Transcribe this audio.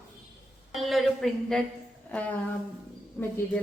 നല്ലൊരു printed material.